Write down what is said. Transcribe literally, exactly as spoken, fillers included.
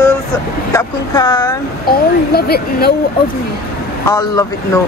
Kapkunka. All love it, no ugly. All love it, no.